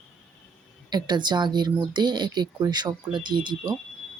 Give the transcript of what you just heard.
একটা জাগের মধ্যে এক এক করে সবগুলো দিয়ে দিব।